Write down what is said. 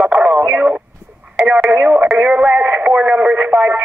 Are your last four numbers 5?